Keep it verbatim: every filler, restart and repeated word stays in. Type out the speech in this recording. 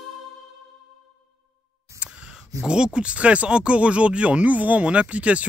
Gros coup de stress encore aujourd'hui en ouvrant mon application.